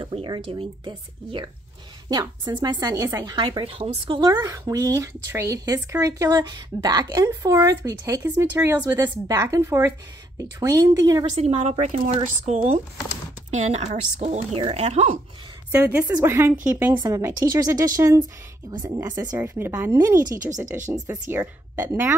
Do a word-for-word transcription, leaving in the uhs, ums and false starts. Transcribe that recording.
That we are doing this year. Now, since my son is a hybrid homeschooler, we trade his curricula back and forth. We take his materials with us back and forth between the University Model Brick and Mortar School and our school here at home. So this is where I'm keeping some of my teacher's editions. It wasn't necessary for me to buy many teacher's editions this year, but math.